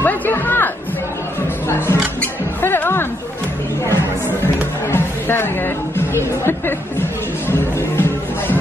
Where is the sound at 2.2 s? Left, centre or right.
Left.